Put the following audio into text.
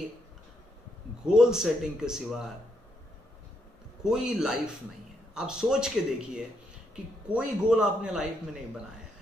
Goal setting के सिवा कोई लाइफ नहीं है। आप सोच के देखिए कि कोई गोल आपने लाइफ में नहीं बनाया है।